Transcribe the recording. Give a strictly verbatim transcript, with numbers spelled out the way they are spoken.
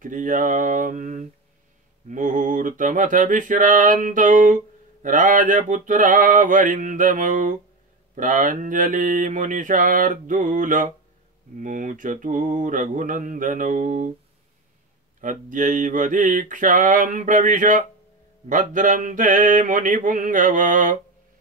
क्रियाम्। मुहूर्तमथ विश्रान्तौ राजपुत्रावरिन्दमौ प्राञ्जलिमुनिशार्दूल मूचतु रघुनन्दनौ। अद्यैव दीक्षां प्रविश भद्रं ते मुनिपुङ्गव।